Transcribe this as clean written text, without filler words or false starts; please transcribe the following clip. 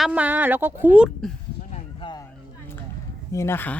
ำมาแล้วก็คูด มานั่งท่านี่แหละ นี่นะคะ